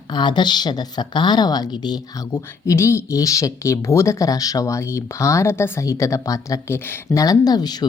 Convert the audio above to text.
ಆದರ್ಶದ ಸಕಾರವಾಗಿದೆ ಹಾಗೂ ಇಡೀ ಏಷ್ಯಾಕ್ಕೆ ಬೋಧಕ ರಾಷ್ಟ್ರವಾಗಿ ಭಾರತ ಸಹಿತದ ಪಾತ್ರಕ್ಕೆ ನಳಂದ.